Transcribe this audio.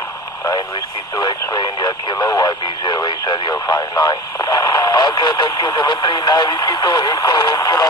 9 Whiskey 2 X-ray India Kilo YB08059. Okay, thank you. 739 Whiskey 2 Echo Kilo.